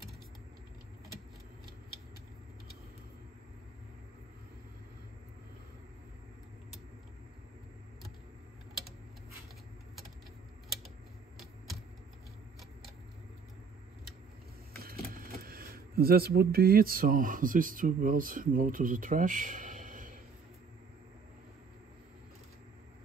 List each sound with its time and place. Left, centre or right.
14.8 s speech: right